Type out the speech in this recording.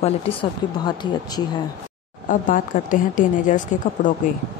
Quality सबकी बहुत ही अच्छी है। अब बात करते हैं टीनेजर्स के कपड़ों की।